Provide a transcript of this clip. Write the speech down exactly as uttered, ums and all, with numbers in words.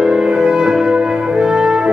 (no speech)